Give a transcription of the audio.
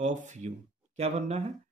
Of you. क्या भरना है?